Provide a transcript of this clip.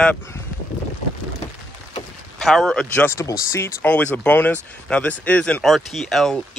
Power adjustable seats, always a bonus. Now this is an RTLE